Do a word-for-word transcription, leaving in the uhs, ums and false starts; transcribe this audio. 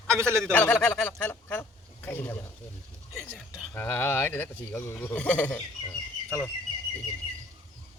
আমি চালিয়ে দিতাম। খেলো খেলো খেলো খেলো খেলো খেলো। হ্যাঁ, এটা দেখতেছি। চলো।